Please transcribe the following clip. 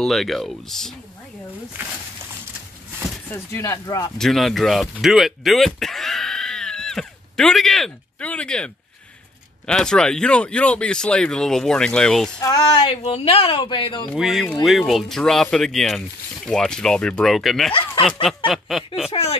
Legos. Legos. It says do not drop. Do not drop. Do it. Do it. Do it again. Do it again. That's right. You don't be a slave to little warning labels. I will not obey those warning labels. We will drop it again. Watch it all be broken. It was probably like